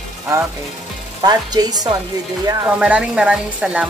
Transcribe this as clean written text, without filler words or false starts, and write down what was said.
Okay. Pat Jason Hidea. So, maraming maraming salamat.